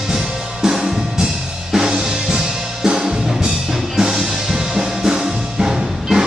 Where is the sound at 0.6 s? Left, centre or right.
Centre.